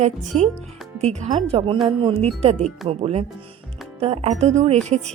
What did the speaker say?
যাচ্ছি দীঘার জগন্নাথ মন্দিরটা দেখব বলে। তো এত দূর এসেছি।